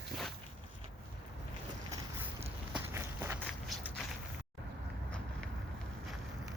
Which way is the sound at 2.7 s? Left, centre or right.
Centre.